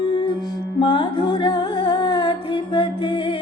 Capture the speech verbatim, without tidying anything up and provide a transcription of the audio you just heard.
మాధురాధిపతే.